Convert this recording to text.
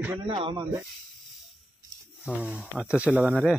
हाँ, अच्छा से लगाना रे।